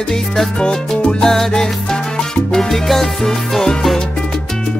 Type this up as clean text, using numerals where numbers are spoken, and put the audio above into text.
Revistas populares publican su foto.